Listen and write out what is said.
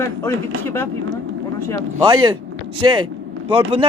Ben oraya gitmiş gibi yapayım hemen. Ona şey yapayım. Hayır. Şey. Purple.